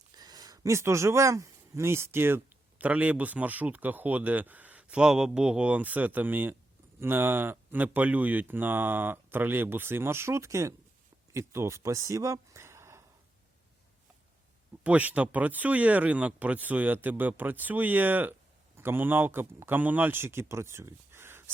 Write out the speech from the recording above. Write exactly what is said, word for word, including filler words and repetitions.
Місто живе, в місті тролейбус, маршрутка ходить. Слава Богу, ланцетами не, не полюють на тролейбуси і маршрутки. І то спасибо. Почта працює, ринок працює, А Т Б працює, комуналка, комунальщики працюють.